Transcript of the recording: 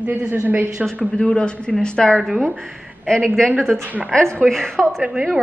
Dit is dus een beetje zoals ik het bedoelde als ik het in een staart doe. En ik denk dat het maar uitgroeien valt echt heel